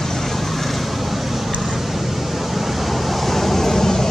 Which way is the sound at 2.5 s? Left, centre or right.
Centre.